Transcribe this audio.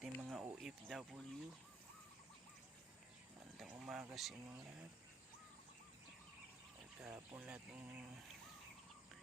Ating mga OFW. Magandang umaga sa inyong lahat. Kahapon natin.